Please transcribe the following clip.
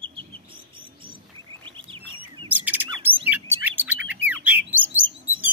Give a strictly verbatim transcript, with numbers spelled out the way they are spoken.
(no speech)